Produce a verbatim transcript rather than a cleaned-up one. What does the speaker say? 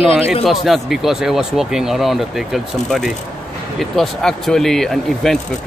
No, it was not because I was walking around that they killed somebody. It was actually an event.